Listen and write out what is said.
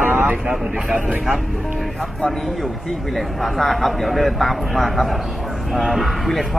สวัสดีครับ สวัสดีครับ สวัสดีครับ ครับ ตอนนี้อยู่ที่ Village Plaza ครับ เดี๋ยวเดินตามผมมาครับVillage.